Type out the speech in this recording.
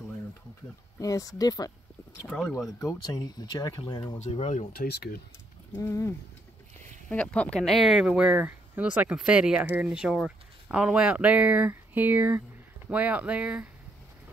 Lantern pumpkin. Yeah, it's different. It's probably why the goats ain't eating the jack-o'-lantern ones. They probably don't taste good. Mm-hmm. We got pumpkin everywhere. It looks like confetti out here in this yard. All the way out there, here, way out there.